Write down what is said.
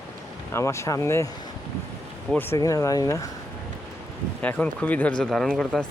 আমার সামনে পড়ছে কিনা জানি না, এখন খুবই ধৈর্য ধারণ করতে।